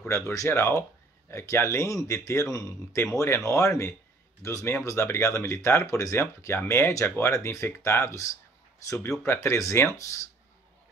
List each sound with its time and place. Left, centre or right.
0.1 s speech: left